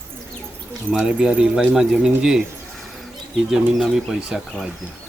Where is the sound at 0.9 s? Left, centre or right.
Centre.